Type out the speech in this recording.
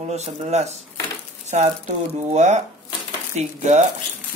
11, 1, 2, 3,